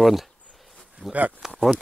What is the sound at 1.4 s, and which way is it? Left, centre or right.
Speech, centre.